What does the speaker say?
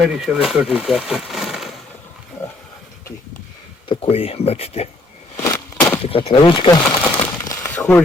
Вирішили теж взяти такої, бачите, така травичка. Схожа.